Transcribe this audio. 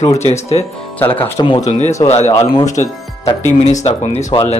చేస్తే చాలా కష్టం అవుతుంది. సో అది ఆల్మోస్ట్ 30 మినిట్స్ దాకా ఉంది. సో ఆ